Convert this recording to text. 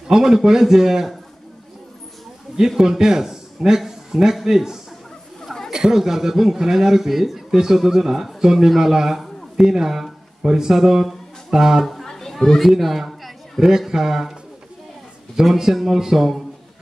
Omoni pore je gift contest next page. Borok jar jar bumung khwnai narwkdi tei 14 jona Chondimala, Tina, Harisadon, Tal, Rujina, Rekha, Johnson Molsom.